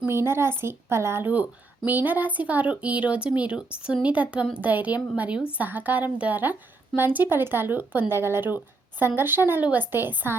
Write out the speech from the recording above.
మీనరాశి ఫలాలు. మీనరాశి వారు ఈరోజు మీరు సున్నితత్వం, ధైర్యం మరియు సహకారం ద్వారా మంచి ఫలితాలు పొందగలరు. సంఘర్షణలు వస్తే.